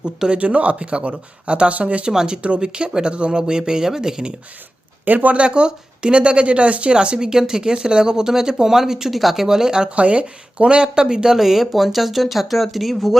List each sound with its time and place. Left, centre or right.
0.3 s speech: right; by 4.4 s centre
5.0 s speech: right
5.4 s speech: right
9.9 s speech: right
10.8 s speech: centre
11.3 s speech: centre